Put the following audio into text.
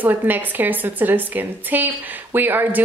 With Nexcare Sensitive Skin Tape, we are